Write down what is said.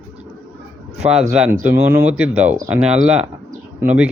ফাজান, তুমি অনুমতি দাও, মানে আল্লাহ নবীকে।